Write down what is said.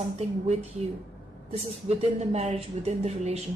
Something with you. This is within the marriage, within the relationship.